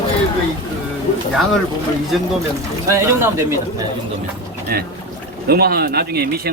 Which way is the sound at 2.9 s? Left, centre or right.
Centre.